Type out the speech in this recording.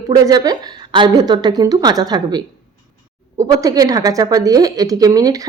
পুড়ে যাবে আর ভেতরটা কিন্তু কাঁচা থাকবে। উপর থেকে ঢাকা চাপা দিয়ে এটিকে মিনিট।